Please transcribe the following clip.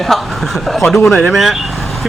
ขอดูหน่อยได้ไหมฮะ